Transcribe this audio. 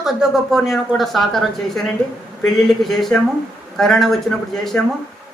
కొద్ది గొప్ప నేను కూడా సహకారం చేశానండి. పెళ్ళిళ్ళకి చేసాము, కరోనా వచ్చినప్పుడు చేసాము.